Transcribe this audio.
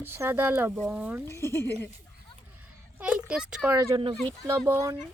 সাদা লবণ, এই টেস্ট করার জন্য ভিট লবণ।